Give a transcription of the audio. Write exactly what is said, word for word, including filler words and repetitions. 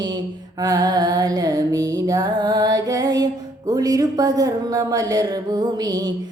ആലമീനാകയും കുളിരു പകർന്ന മലർഭൂമി.